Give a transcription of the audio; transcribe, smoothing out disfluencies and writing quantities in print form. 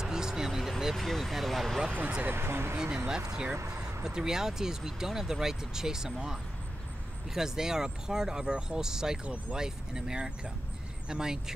Geese family that live here. We've had a lot of rough ones that have flown in and left here. But the reality is we don't have the right to chase them off because they are a part of our whole cycle of life in America. And my